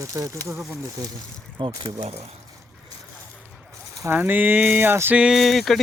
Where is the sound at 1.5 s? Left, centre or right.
Right.